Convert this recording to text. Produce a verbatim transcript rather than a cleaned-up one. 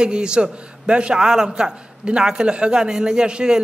Hagayso beesha caalamka. Dhinaca kale, xogaan ayaa sheegay.